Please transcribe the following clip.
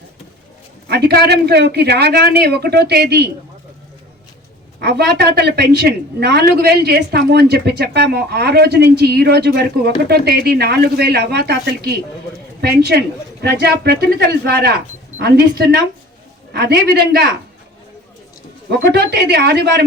అధికారంలోకి రాగానే 1వ తేదీ అవ్వాతాతల పెన్షన్ 4000 చేస్తాము అని చెప్పి చెప్పాము. ఆ రోజు నుంచి ఈ రోజు వరకు 1వ తేదీ 4000 అవ్వాతాతలకి పెన్షన్ ప్రజా ప్రతినిధుల ద్వారా అందిస్తున్నాం. అదేవిధంగా 1వ తేదీ ఆదివారం.